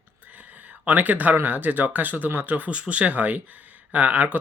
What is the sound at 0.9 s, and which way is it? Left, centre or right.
Speech, right.